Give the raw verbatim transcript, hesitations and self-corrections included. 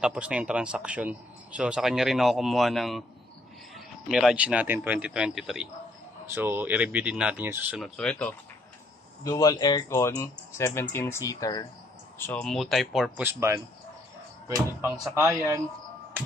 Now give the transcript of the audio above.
Tapos na yung transaction. So sa kanya rin ako kumuha ng Mirage natin twenty twenty-three. So i-review din natin yung susunod. So ito, dual aircon, seventeen seater. So multi-purpose van. Pwede pang sakayan.